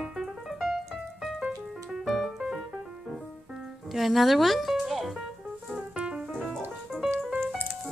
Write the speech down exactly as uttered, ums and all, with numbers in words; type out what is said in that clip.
Do another one? Yeah.